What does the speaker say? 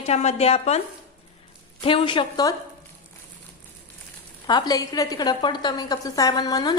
याच्यामध्ये आपण ठेवू शकतो. आपल्या इकडे तिकडे पडतं मेकअपचं सामान म्हणून.